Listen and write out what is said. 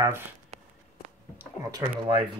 I'll turn the live